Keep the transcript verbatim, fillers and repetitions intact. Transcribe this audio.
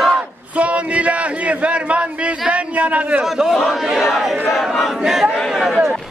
Son ilahi ferman bizden yanadır. Son ilahi ferman bizden yanadır.